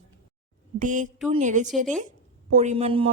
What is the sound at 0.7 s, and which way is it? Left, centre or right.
A woman's voice, right.